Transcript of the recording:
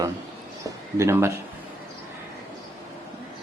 2 নম্বর।